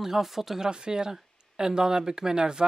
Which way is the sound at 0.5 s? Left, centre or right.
Right.